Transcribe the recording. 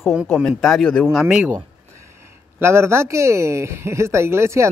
Un comentario de un amigo. La verdad que esta iglesia